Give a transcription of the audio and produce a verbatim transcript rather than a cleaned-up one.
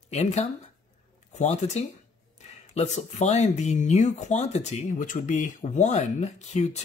Income, quantity. Let's find the new quantity, which would be one Q two.